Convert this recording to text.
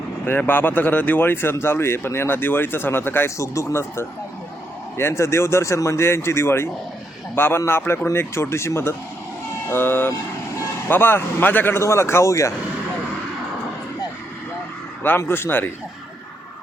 तर या बाबाचं खरं दिवाळी सण चालू आहे, पण यांना दिवाळीचं सणाचं काय सुखदुःख नसतं. यांचं देवदर्शन म्हणजे यांची दिवाळी. बाबांना आपल्याकडून एक छोटीशी मदत. बाबा, माझ्याकडनं तुम्हाला खाऊ घ्या. रामकृष्ण हरी.